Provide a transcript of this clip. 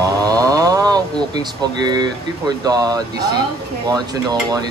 Wow, cooking spaghetti for Daddy. Si Juancho Noah.